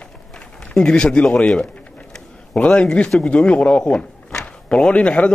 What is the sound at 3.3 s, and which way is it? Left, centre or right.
A man's voice, centre.